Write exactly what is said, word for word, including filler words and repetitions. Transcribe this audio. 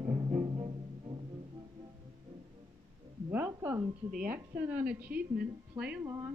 Welcome to the Accent on Achievement Play Along.